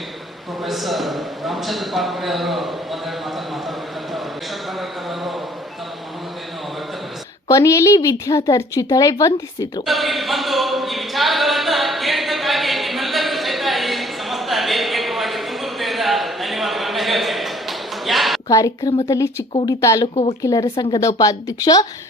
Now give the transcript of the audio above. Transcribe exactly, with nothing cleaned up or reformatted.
Professor Ramachandra ಪಾಟ್ಪಡೆ ಅವರು ಒಂದೆರಡು ಮಾತನ್ನು ಮಾತಾಡಬೇಕಂತ ಯಶವಂತ ಭಂಡಾರ್ಕರ್ ಅವರು ತಮ್ಮ ಮನೋಗತಿಯನ್ನು ವ್ಯಕ್ತಪಡಿಸಿದ್ದಾರೆ. ಕೊನೆಯಲ್ಲಿ ವಿದ್ಯಾಧರ್ ಚಿತಳೆ ವಂದಿಸಿದರು. ಇಲ್ಲಿ ಬಂದು ಈ ವಿಚಾರಗಳನ್ನ ಕೇಳಿದ್ದಕ್ಕಾಗಿ ನಿಮ್ಮೆಲ್ಲರಿಗೂ ಸಹಿತ ಈ ಸಮಸ್ತ ವೇದಿಕೆ ಪರವಾಗಿ ತುಂಬ ಹೃದಯದ ಧನ್ಯವಾದಗಳನ್ನ ಹೇಳ್ತೇನೆ. ಯಾಕೆ ಕಾರ್ಯಕ್ರಮದಲ್ಲಿ ಚಿಕ್ಕೋಡಿ ತಾಲೂಕು ವಕೀಲರ ಸಂಘದ ಉಪಾಧ್ಯಕ್ಷ.